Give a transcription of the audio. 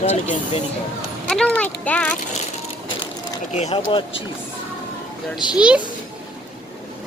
Garlic and vinegar. I don't like that. Okay, how about cheese? Garlic. Cheese?